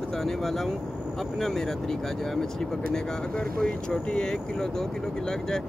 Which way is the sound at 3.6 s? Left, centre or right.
Centre.